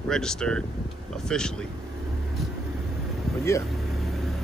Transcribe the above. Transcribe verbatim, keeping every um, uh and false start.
Registered officially. But yeah.